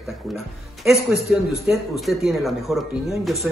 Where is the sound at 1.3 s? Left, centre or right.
Centre.